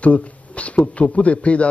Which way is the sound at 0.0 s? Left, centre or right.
Left.